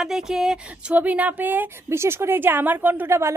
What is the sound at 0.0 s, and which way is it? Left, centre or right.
Speech, centre.